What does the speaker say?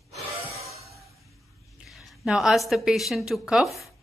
Now ask the patient to cough.